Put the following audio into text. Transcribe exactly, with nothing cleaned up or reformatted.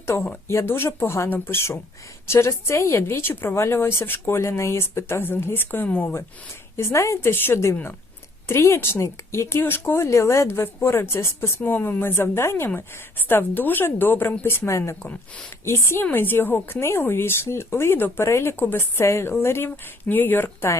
Того, я дуже погано пишу. Через це я двічі провалювався в школі на іспитах з англійської мови. І знаєте, що дивно? Трієчник, який у школі ледве впорався з письмовими завданнями, став дуже добрим письменником. І сім із його книг увійшли до переліку бестселерів New York Times.